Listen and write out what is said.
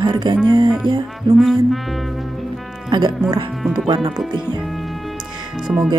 Harganya ya lumayan agak murah untuk warna putihnya. Semoga